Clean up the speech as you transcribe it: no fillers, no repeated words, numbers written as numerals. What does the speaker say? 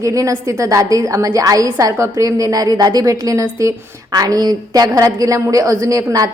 गेली नसती तर दादी म्हणजे आईसारखं प्रेम देणारी दादी भेटली नसती आणि त्या घरात गेल्यामुळे अजून एक नातं.